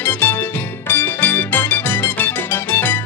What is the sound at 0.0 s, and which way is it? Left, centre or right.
Music, left.